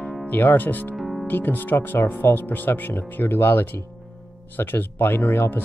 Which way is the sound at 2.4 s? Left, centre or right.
Left.